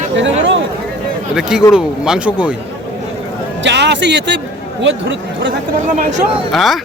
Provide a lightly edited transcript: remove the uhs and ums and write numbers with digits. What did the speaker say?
এটা কি গরু? মাংস কই? যা আছে এতে ও ধরে ধরে থাকতে পারে না মাংস। হ্যাঁ।